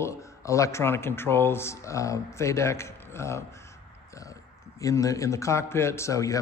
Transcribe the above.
Electronic controls, FADEC in the cockpit, so you have